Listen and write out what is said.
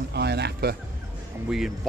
Ayia Napa, and we invite